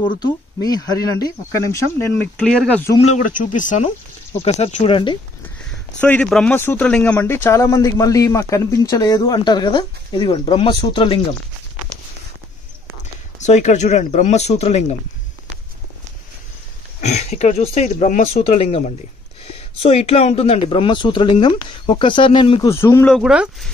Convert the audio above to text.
కోరుతూ మీ హరినండి. ఒక్క నిమిషం, నేను మీకు క్లియర్గా జూమ్లో కూడా చూపిస్తాను, ఒక్కసారి చూడండి. సో ఇది బ్రహ్మసూత్ర లింగం అండి. చాలా మందికి మళ్ళీ మాకు కనిపించలేదు అంటారు కదా, ఇదిగోండి బ్రహ్మసూత్ర లింగం. సో ఇక్కడ చూడండి బ్రహ్మసూత్ర లింగం, ఇక్కడ చూస్తే ఇది బ్రహ్మసూత్ర లింగం అండి. సో ఇట్లా ఉంటుందండి బ్రహ్మసూత్ర లింగం. ఒక్కసారి నేను మీకు జూమ్లో కూడా